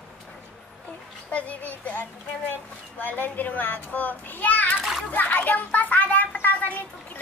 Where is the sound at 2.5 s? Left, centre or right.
Left.